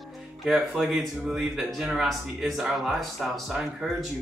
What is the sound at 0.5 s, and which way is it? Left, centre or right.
Speech, centre.